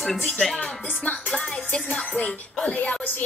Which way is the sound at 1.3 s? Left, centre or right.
Centre.